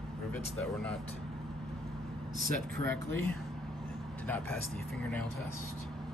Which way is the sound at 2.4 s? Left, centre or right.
Right.